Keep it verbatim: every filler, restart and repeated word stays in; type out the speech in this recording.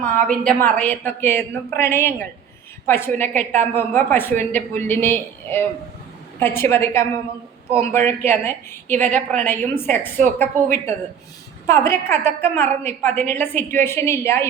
മാവിന്റെ മറയത്തൊക്കെയായിരുന്നു പ്രണയങ്ങൾ. പശുവിനെ കെട്ടാൻ പോകുമ്പോൾ, പശുവിന്റെ പുല്ലിന് കച്ചി പറിക്കാൻ പോകുമ്പോൾ പോകുമ്പോഴൊക്കെയാണ് ഇവരെ പ്രണയവും സെക്സും ഒക്കെ പൂവിട്ടത്. അപ്പം അവരൊക്കെ അതൊക്കെ മറന്ന് ഇപ്പം അതിനുള്ള സിറ്റുവേഷൻ ഇല്ല.